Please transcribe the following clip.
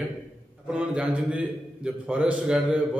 ଆପଣମାନେ ଜାଣିଛନ୍ତି ଯେ ଫରେଷ୍ଟ ଗାର୍ଡ଼ରେ।